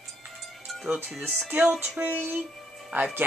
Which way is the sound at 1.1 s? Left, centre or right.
Centre.